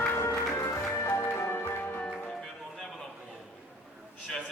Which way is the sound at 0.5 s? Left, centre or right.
Left.